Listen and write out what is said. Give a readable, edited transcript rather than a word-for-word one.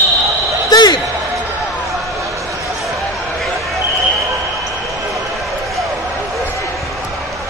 Steve!